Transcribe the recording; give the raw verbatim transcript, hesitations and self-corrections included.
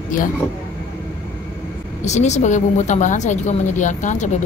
ya. Di sini sebagai bumbu tambahan saya juga menyediakan cabai.